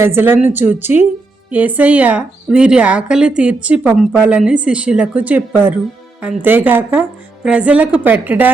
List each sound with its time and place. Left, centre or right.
0.0 s a woman's voice: centre